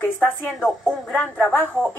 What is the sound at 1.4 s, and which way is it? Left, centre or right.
Speech, left.